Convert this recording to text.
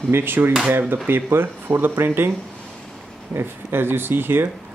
Make sure you have the paper for the printing, as you see here.